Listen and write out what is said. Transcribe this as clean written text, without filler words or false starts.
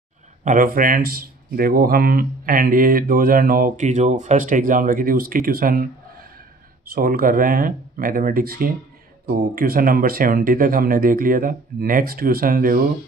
Hello friends, देखो हम NDA 2009 की जो फर्स्ट एग्ज़ाम लगी थी उसकी क्वेश्चन सोल्व कर रहे हैं मैथमेटिक्स की। तो क्वेश्चन नंबर 70 तक हमने देख लिया था। नेक्स्ट क्वेश्चन देखो।